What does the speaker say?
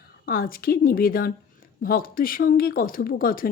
আজকের নিবেদন ভক্তের সঙ্গে কথোপকথন।